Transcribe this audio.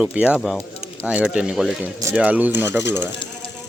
રૂપિયા ભાવ, કાંઈ ઘટે નહીં ક્વોલિટી. જો આ લૂઝનો ઢગલો હે.